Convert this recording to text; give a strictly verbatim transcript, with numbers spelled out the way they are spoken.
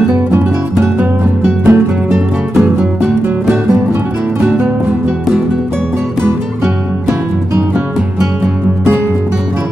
(no speech)